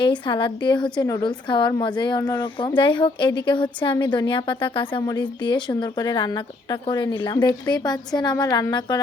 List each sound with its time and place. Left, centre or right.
0.0 s a woman's voice: centre